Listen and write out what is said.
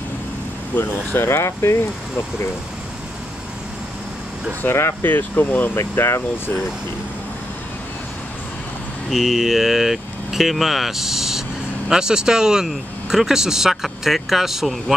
Bueno, Serafe, no creo. El Serafe es como el McDonald's de aquí. Y ¿qué más? Has estado en, creo que es en Zacatecas o en